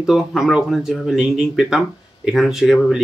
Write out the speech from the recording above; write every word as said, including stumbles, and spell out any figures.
তো আমরা ওখানে যেভাবে লিঙ্কডইন পেতাম, এখানে সেভাবে।